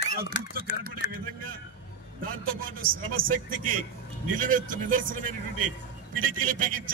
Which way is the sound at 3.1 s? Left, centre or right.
Right.